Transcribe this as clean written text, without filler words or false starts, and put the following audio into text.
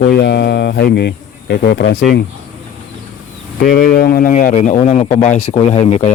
Kuya Jaime kay Kuya Francing. Pero yung nangyari, naunang nagpabahay si Kuya Jaime kaya